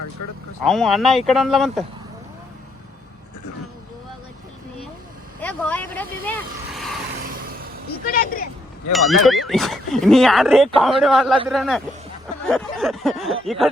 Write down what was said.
ಅವ ಅಣ್ಣ ಈ ಕಡೆ ಅನ್ಲ ಮತ್ತೆ. ಏ, ಗೋವಾ ಈ ಕಡೆ ಬಿಬೆ, ಈ ಕಡೆ ಐತ್ರಿ. ಈ ಕಡೆ ನೀ ಯಾರ್ರಿ ಕಾಮಿಡಿ ಮಾಡ್ಲತ್ತಿರಣ್ಣ ಈ ಕಡೆ.